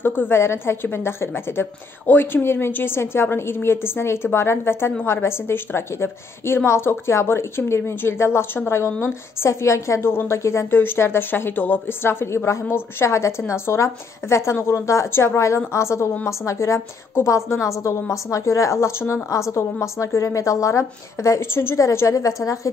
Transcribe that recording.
Qüvvələrin tərkibində xidmət edib. O 2020-ci il sentyabrın 27-sindən etibarən Vətən müharibəsində iştirak edib. 26 oktyabr 2020-ci ildə Laçın rayonunun Səfiyan kəndi uğrunda gedən döyüşlərdə şəhid olub. İsrafil İbrahimov şəhadətindən sonra Vətən uğrunda Cəbrayılın azad olunmasına görə, Qubadlının azad olunmasına görə, Laçının azad olunmasına görə medalları və 3-cü dərəcəli Vətənə xidmət